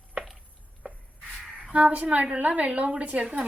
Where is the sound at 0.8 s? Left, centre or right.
Right.